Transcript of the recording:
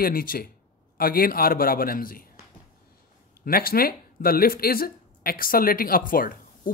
है नीचे, again are बराबर mg। Next में the lift is accelerating upward,